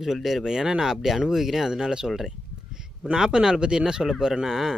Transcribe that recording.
சொல்லிட்டே இருப்பேன். ஏன்னா நான் அப்படி அனுபவிக்கிறேன், அதனால சொல்கிறேன். இப்போ 40 நாள் பற்றி என்ன சொல்ல போகிறேன்னா,